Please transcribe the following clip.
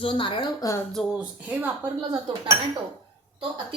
जो नारळ जो हे वापरला जातो टमॅटो, तो.